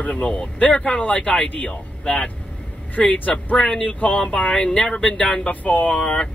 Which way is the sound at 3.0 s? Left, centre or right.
Centre.